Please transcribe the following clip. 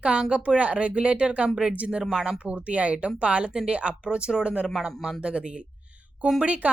Kankapuzha regulator cum bridge നിർമ്മാണം പൂർത്തിയായിട്ടും പാലത്തിന്റെ approach road നിർമ്മാണം മന്ദഗതിയിൽ. കുമ്പിടി.